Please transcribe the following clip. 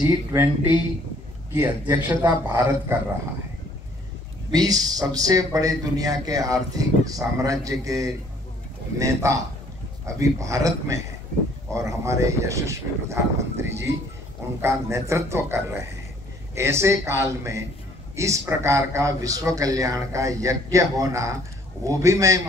G20 की अध्यक्षता भारत कर रहा है। 20 सबसे बड़े दुनिया के आर्थिक साम्राज्य के नेता अभी भारत में हैं और हमारे यशस्वी प्रधानमंत्री जी उनका नेतृत्व कर रहे हैं। ऐसे काल में इस प्रकार का विश्व कल्याण का यज्ञ होना, वो भी मैं।